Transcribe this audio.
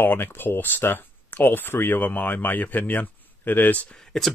Iconic poster. All three of them are, in my opinion. It is. It's a